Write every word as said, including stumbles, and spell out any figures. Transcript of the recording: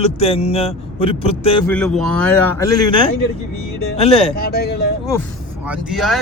തെങ്ങ്, ഒരു പ്രത്യേക ഫീൽഡ് വാഴ, അല്ലേ ലിവിനെ? അതിന്റെ ഇടയ്ക്ക് വീട്, അല്ലേ? കടകള്. ഉഫ്, അതിയായ.